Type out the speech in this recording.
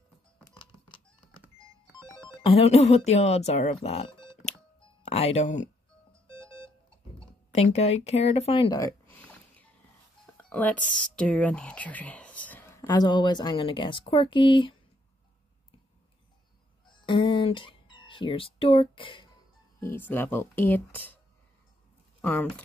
I don't know what the odds are of that. I don't think I care to find out. Let's do a nature race. As always, I'm going to guess quirky. And here's Dork. He's level 8. Arm.